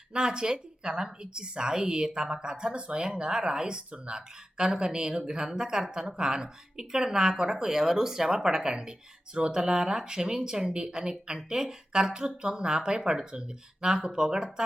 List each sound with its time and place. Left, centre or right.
0.1 s a woman's voice: centre